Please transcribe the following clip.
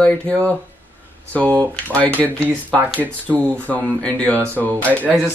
Right here. So I get these packets too from India. So I just